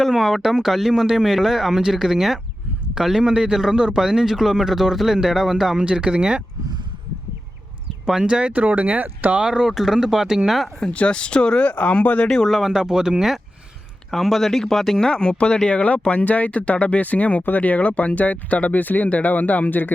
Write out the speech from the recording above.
மாவட்டம் கள்ளிமந்தயம் ஏரியாவில் அமைஞ்சிருக்குதுங்க. கள்ளிமந்தயத்திலிருந்து ஒரு 15 கிலோமீட்டர் தூரத்தில் இந்த இடம் வந்து அமைஞ்சிருக்குதுங்க. பஞ்சாயத்து ரோடுங்க. தார் ரோட்டிலிருந்து பார்த்தீங்கன்னா ஜஸ்ட் ஒரு 50 அடி உள்ளே வந்தால் போதுங்க. 50 அடிக்கு பார்த்தீங்கன்னா 30 அடி அகலம் பஞ்சாயத்து தடை பேஸுங்க. 30 அடி அகலம் பஞ்சாயத்து தடை பேஸ்லேயும் இந்த இடம் வந்து அமைஞ்சிருக்கு.